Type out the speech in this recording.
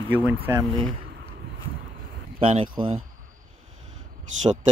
Ewing family, Banneker, Sotelo.